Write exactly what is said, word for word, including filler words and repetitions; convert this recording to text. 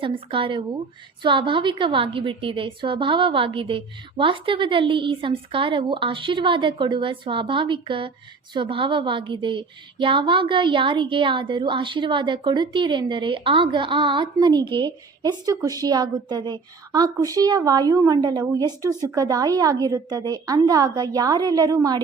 ಸಂಸ್ಕಾರವು ಸ್ವಾಭಾವಿಕವಾಗಿ ಬಿಟ್ಟಿದೆ, ಸ್ವಭಾವವಾಗಿದೆ. ವಾಸ್ತವದಲ್ಲಿ ಈ ಸಂಸ್ಕಾರವು ಆಶೀರ್ವಾದ ಕೊಡುವ ಸ್ವಾಭಾವಿಕ ಸ್ವಭಾವವಾಗಿದೆ. ಯಾವಾಗ ಯಾರಿಗೆ ಆದರೂ ಆಶೀರ್ವಾದ ಕೊಡುತ್ತೀರೆಂದರೆ ಆಗ ಆ ಆತ್ಮನಿಗೆ ಎಷ್ಟು ಖುಷಿಯಾಗುತ್ತದೆ. ಆ ಖುಷಿಯ ವಾಯುಮಂಡಲವು ಎಷ್ಟು ಸುಖದಾಯಿಯಾಗಿರುತ್ತದೆ. ಅಂದಾಗ ಯಾರೆಲ್ಲರೂ ಮಾಡಿ.